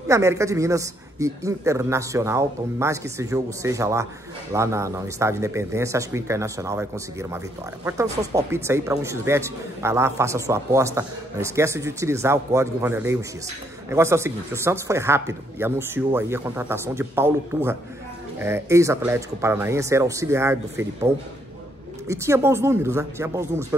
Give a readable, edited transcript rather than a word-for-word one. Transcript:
E América de Minas e Internacional, por mais que esse jogo seja lá no Estádio Independência, acho que o Internacional vai conseguir uma vitória. Portanto, seus palpites aí para 1xBet, vai lá, faça a sua aposta, não esqueça de utilizar o código Vanderlei1x. O negócio é o seguinte, o Santos foi rápido e anunciou aí a contratação de Paulo Turra, ex-Atlético Paranaense, era auxiliar do Felipão e tinha bons números, né? Tinha bons números.